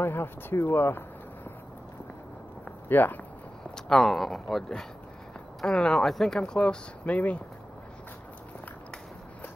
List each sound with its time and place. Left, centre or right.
0.0 s speech: left
2.9 s speech: left
3.7 s speech: centre; by 7.4 s left